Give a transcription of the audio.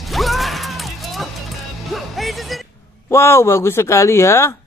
Wow, bagus sekali ya.